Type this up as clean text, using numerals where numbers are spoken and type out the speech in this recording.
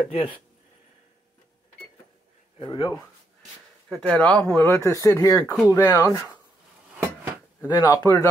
Just, there we go. Cut that off, and we'll let this sit here and cool down. And then I'll put it